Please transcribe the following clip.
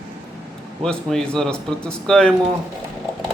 Ось ми її зараз притискаємо.